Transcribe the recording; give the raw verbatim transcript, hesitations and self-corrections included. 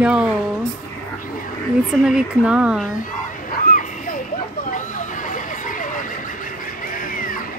No. Дивіться на вікна.